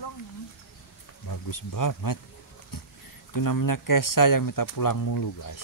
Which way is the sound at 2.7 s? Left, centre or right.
Left.